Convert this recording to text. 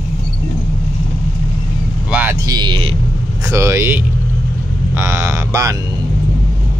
ว่าที่เขย บ้าน